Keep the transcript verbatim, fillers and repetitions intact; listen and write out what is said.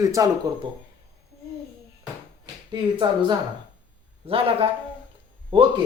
चालू करतो. T V चालू झाला. झाला का? ओके.